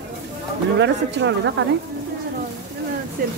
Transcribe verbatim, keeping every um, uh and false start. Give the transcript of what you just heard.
Bular rosa chiroyli-da, qarang.